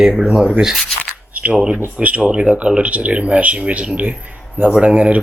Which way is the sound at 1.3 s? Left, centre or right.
Right.